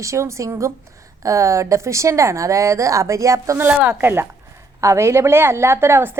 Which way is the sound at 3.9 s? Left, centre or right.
Right.